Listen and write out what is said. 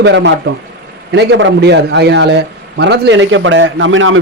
பெற மாட்டோம், இணைக்கப்பட முடியாது. ஆகையினால மரணத்தில் இணைக்கப்பட நம்மை நாமே.